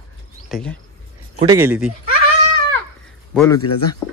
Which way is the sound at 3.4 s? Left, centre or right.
Centre.